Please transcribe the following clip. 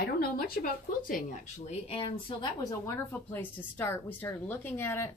I don't know much about quilting, actually, and so that was a wonderful place to start. We started looking at it.